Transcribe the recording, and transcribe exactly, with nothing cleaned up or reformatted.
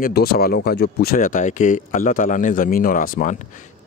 दो सवालों का जो पूछा जाता है कि अल्लाह ताला ने ज़मीन और आसमान।